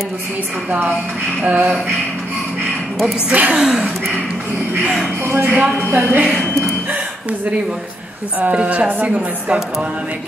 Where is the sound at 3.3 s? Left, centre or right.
Right.